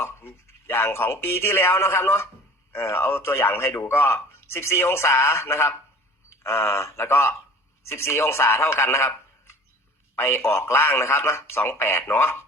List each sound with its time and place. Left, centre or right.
0.0 s speech: left
3.7 s speech: left
10.2 s speech: left